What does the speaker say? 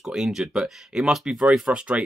got injured. But it must be very frustrating.